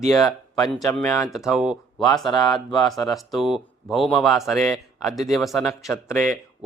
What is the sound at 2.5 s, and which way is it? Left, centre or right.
Speech, centre.